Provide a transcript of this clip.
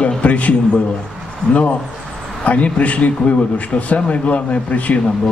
Причин было, но они пришли к выводу, что самая главная причина была.